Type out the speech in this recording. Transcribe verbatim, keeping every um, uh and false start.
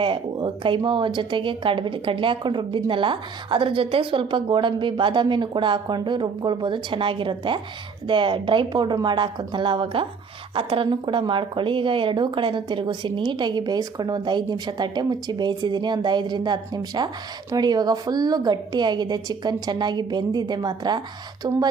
ಕೈಮಾ ಜೊತೆಗೆ ಕಡ್ಬೆ ಕಡಲೆ ಹಾಕ್ಕೊಂಡು ರುಬ್ಬಿದ್ನಲ್ಲ, ಅದ್ರ ಜೊತೆ ಸ್ವಲ್ಪ ಗೋಡಂಬಿ ಬಾದಾಮಿನೂ ಕೂಡ ಹಾಕ್ಕೊಂಡು ರುಬ್ಕೊಳ್ಬೋದು, ಚೆನ್ನಾಗಿರುತ್ತೆ. ಅದೇ ಡ್ರೈ ಪೌಡ್ರ್ ಮಾಡಿ ಹಾಕಿದ್ನಲ್ಲ ಆವಾಗ ಆ ಥರನೂ ಕೂಡ ಮಾಡ್ಕೊಳ್ಳಿ. ಈಗ ಎರಡೂ ಕಡೆಯೂ ತಿರುಗಿಸಿ ನೀಟಾಗಿ ಬೇಯಿಸ್ಕೊಂಡು ಒಂದು ಐದು ನಿಮಿಷ ತಟ್ಟೆ ಮುಚ್ಚಿ ಬೇಯಿಸಿದ್ದೀನಿ, ಒಂದು ಐದರಿಂದ ಹತ್ತು ನಿಮಿಷ. ನೋಡಿ, ಇವಾಗ ಫುಲ್ಲು ಗಟ್ಟಿಯಾಗಿದೆ ಚಿಕನ್, ಚೆನ್ನಾಗಿ ಬೆಂದಿದೆ ಮಾತ್ರ ತುಂಬ.